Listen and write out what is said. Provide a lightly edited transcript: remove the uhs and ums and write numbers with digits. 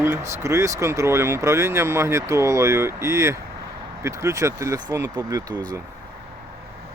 З круїз-контролем, управлінням магнітолою і підключення телефону по Bluetooth.